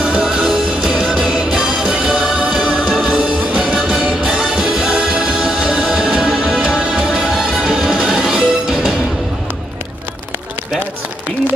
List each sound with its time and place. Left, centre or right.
0.0 s music: centre